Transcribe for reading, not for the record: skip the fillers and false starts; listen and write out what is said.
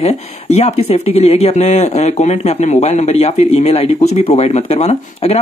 है। ये आपकी सेफ्टी के लिए है कि अपने कमेंट में अपने मोबाइल नंबर या फिर ईमेल आईडी कुछ भी प्रोवाइड मत करवाना। अगर